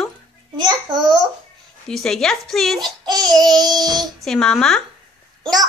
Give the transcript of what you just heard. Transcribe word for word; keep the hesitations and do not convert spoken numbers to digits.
No. Do you say yes, please? Say mama. No.